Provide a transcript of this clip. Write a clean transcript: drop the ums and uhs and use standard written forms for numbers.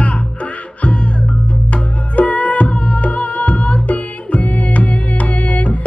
Jauh tinggi.